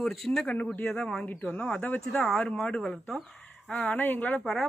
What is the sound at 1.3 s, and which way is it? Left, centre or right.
Speech, left.